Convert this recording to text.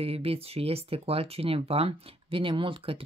Iubiți și este cu altcineva, vine mult către